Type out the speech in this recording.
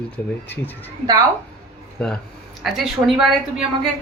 নেই, ছি ছি ছি। দাও। না। আজকে শনিবারে তুমি আমাকে।